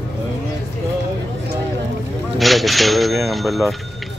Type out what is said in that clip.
Mira que se ve bien, en verdad.